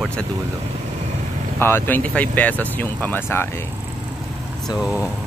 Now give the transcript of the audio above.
Sa dulo. 25 pesos yung pamasahe. So,